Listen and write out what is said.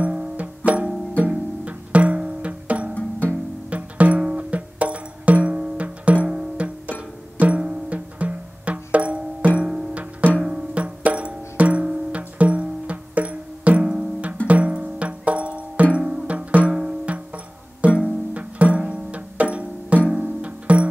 (no speech)